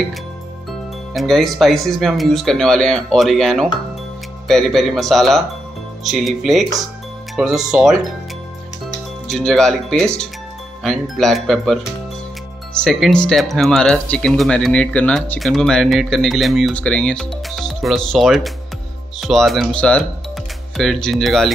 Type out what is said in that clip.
And guys spices में हम use करने वाले हैं oregano, peri peri masala, chilli flakes, थोड़ा सा salt, ginger garlic paste and black pepper. Second step है हमारा चिकन को मैरिनेट करना। चिकन को मैरिनेट करने के लिए हम यूज़ करेंगे थोड़ा सॉल्ट स्वाद अनुसार, फिर जिंजर गार्लिक।